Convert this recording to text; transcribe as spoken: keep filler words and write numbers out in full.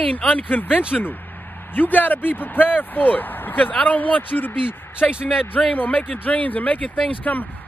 Unconventional. You gotta be prepared for it, because I don't want you to be chasing that dream or making dreams and making things come.